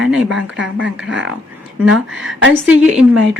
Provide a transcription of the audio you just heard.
ในบางครั้งบางคราวเนาะ I see you in my